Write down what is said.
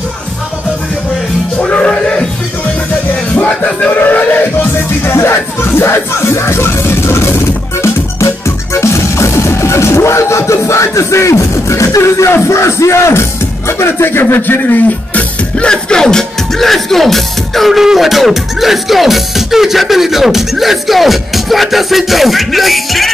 Are you ready? Fantasy, are you ready? Let's. Welcome to Fantasy. If this is your first year, I'm gonna take your virginity. Let's go. Let's go. Don't know what though. Let's go. DJ Billy though. Let's go. Fantasy though. Let's.